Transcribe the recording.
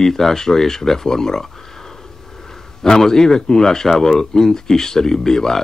Újításra és reformra. Ám az évek múlásával mind kiszerűbbé vált.